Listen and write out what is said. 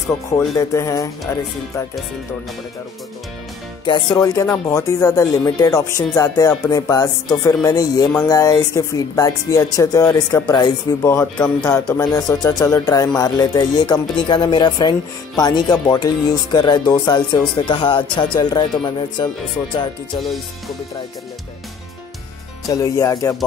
इसको खोल देते हैं। अरे सील पैक है, सील तोड़ना पड़ेगा, रुको तोड़ता हूँ। कैसरोल के ना बहुत ही ज़्यादा लिमिटेड ऑप्शंस आते हैं अपने पास, तो फिर मैंने ये मंगाया। इसके फीडबैक्स भी अच्छे थे और इसका प्राइस भी बहुत कम था, तो मैंने सोचा चलो ट्राई मार लेते हैं। ये कंपनी का ना मेरा फ्रेंड पानी का बॉटल यूज़ कर रहा है 2 साल से, उसने कहा अच्छा चल रहा है, तो मैंने सोचा कि चलो इसको भी ट्राई कर लेते हैं। चलो ये आ गया।